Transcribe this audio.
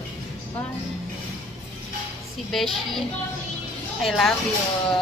Bye. Si Beshi. I love you.